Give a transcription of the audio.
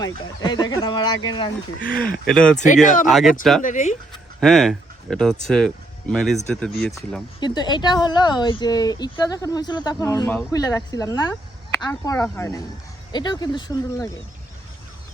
মাই god, এই দেখেন আমার আগের আংটি। এটা হচ্ছে গিয়ে এটাও আমার আগেরটা। পছন্দেরই। হ্যাঁ, এটা হচ্ছে ম্যারেজ ডেতে দিয়েছিলাম। কিন্তু এটা হলো ওই যে ইকরা যখন হয়েছিল তখন Normal. খুলে রাখছিলাম না, আর পরা হয় না। এটাও কিন্তু সুন্দর লাগে।